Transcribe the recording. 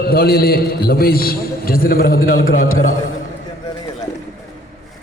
ದಾಳಿಯಲ್ಲಿ ಲವೇಶ್, Jersey number 14ರ ಆಟಗಾರ.